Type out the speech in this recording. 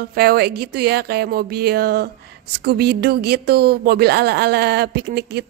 VW gitu ya, kayak mobil Scooby-Doo gitu, mobil ala-ala piknik gitu.